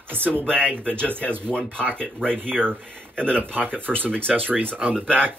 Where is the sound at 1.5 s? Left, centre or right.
Left.